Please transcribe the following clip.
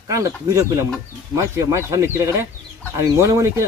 কানটা ধুইরে কইলাম মাঝে মাঝে সামনে কিরা কাটে আমি মনে মনে কিরা।